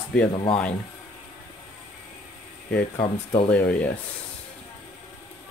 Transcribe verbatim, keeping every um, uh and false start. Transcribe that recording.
To be on the line. Here comes Delirious.